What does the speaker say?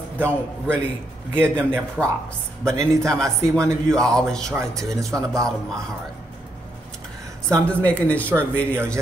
Don't really give them their props. But anytime I see one of you, I always try to, and it's from the bottom of my heart. So I'm just making this short video just